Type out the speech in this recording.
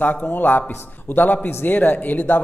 Com o lápis. O da lapiseira, ele dava